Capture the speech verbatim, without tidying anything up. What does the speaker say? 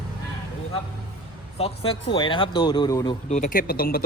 อ่าดูครับ ซอกเซิร์กสวยนะครับ ดูดูดูดูดูตะเข็บประตงประตู